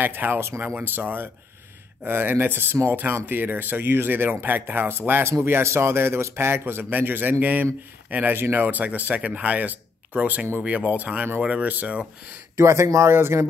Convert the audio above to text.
Packed house when I went and saw it. And that's a small town theater, so usually they don't pack the house. The last movie I saw there that was packed was Avengers Endgame, and as you know, it's like the second highest grossing movie of all time or whatever. So do I think Mario is going to